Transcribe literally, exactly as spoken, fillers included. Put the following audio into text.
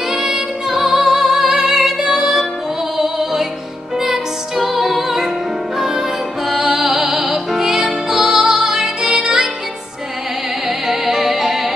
Ignore the boy next door. I love him more than I can say.